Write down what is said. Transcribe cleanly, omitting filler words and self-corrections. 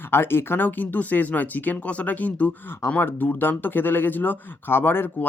আর এখানেও কিন্তু শেষ নয়, চিকেন কষাটা কিন্তু আমার দুর্দান্ত খেতে লেগেছিলো। খাবারের।